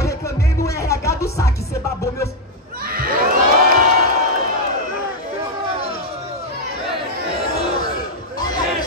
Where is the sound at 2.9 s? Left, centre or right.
Right.